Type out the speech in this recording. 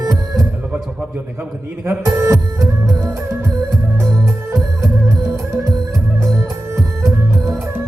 แล้วก็ชมภาพยนตร์ในค่ำคืนนี้นะครับ